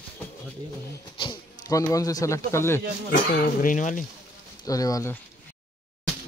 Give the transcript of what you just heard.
कौन कौन से सेलेक्ट कर ले? एक तो वो ग्रीन वाली। अरे वाले।